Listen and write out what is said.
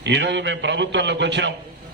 ఈరోజు మేము ప్రభుత్వంలోకి వచ్చినాం.